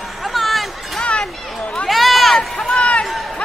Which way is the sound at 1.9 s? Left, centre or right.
Centre.